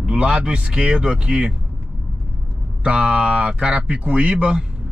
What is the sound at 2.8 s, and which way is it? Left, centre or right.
Speech, right.